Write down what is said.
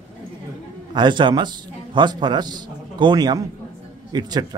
Hyoscyamus, phosphorus, conium, etcetera.